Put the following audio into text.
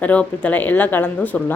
கருவேப்பிலை தழை எல்லாம் கலந்தும் சுடலாம்.